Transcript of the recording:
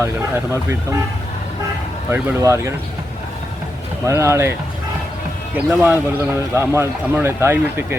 சமர்ப்பித்தும் வழிபடுவார்கள். மறுநாளே கெந்தமான விரதம் அம்மனுடைய தாய் வீட்டுக்கு.